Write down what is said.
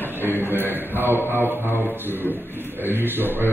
In how to use your oil.